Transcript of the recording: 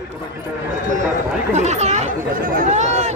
भाई को भी।